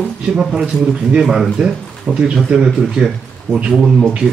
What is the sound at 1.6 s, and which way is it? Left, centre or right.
Speech, centre.